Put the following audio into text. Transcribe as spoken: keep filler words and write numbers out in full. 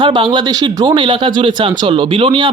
Bangladeshi drone, এলাকা জুড়ে চাঞ্চল্য। বিলোনিয়া।